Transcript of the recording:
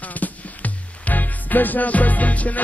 Special question.